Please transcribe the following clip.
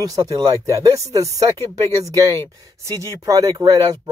Something like that. This is the second biggest game CD Projekt Red has.